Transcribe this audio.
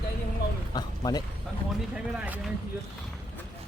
อ่ะมานี่ กันโคลนนี่ใช้ไม่ได้ใช่ไหมพี่ยุทธ?